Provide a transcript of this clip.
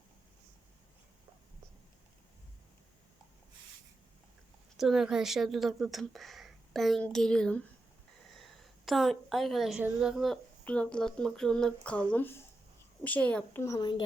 Durun arkadaşlar, dudakladım. Ben geliyorum. Tamam arkadaşlar, dudaklatmak zorunda kaldım. Bir şey yaptım, hemen geldim.